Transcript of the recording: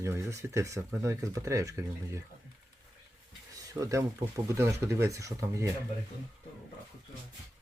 Нього і засвітився. Видно, якась батареєчка в ньому є. Все, йдемо по будиночку дивитися, що там є.